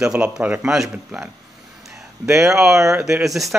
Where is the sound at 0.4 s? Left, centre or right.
Right.